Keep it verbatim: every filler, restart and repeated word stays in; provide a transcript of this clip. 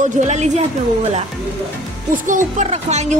वो झोला लीजिए हाथ में, वो वाला उसको ऊपर रखवाएंगे।